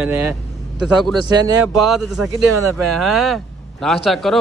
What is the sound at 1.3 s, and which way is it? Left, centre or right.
Speech, centre.